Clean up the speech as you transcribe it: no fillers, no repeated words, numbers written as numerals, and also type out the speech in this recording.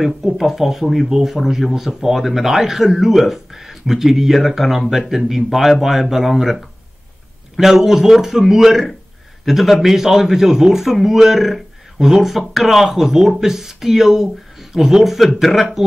Jou kop afval sonder die wil van ons Hemelse Vader. Met daai geloof moet jy die Here kan aanbid en dien. Baie, baie belangrik. Nou, ons word vermoor. Dit is wat mense altyd sê, ons word vermoor, ons word verkrag, ons word besteel, ons word verdruk.